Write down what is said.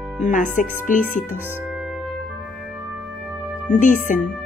más explícitos. Dicen.